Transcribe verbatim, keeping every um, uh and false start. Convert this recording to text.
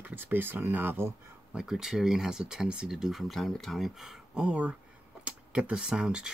If it's based on a novel, like Criterion has a tendency to do from time to time, or get the soundtrack.